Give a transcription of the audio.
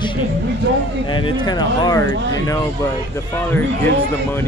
And it's kind of hard, you know, but the father gives the money.